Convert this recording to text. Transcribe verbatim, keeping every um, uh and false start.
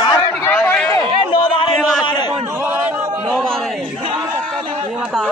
नौ बारह नौ बारह नौ बारह। ये बता।